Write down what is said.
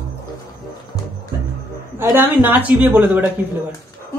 এটা আমি না চিবিয়ে বলে দেবো এটা কি ফ্লেভার।